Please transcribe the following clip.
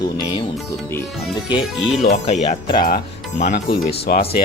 ఉంటుంది. అందుకే ఈ లోకయాత్ర మనకు విశ్వాస.